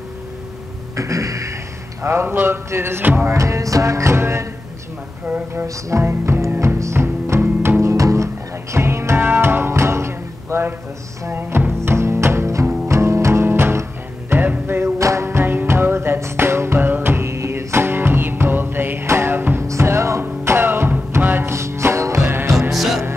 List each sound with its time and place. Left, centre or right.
0.9 s music: right
2.2 s music: right
3.3 s music: right
5.9 s music: right
7.8 s music: right
8.7 s music: right
9.2 s music: right
15.0 s music: right
15.2 s music: right
19.7 s music: right
20.4 s music: right
21.5 s music: right
22.2 s music: right
22.7 s music: centre